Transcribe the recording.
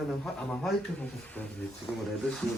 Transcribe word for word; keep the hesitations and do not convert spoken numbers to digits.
화- 아마 화이트 사셨을 거예요. 근데 지금은 레드.